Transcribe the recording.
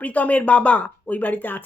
প্রীতমের বাবা ওই বাড়িতে আছে।